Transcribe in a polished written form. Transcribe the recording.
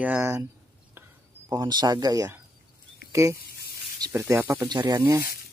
Pohon saga ya. Oke, seperti apa pencariannya?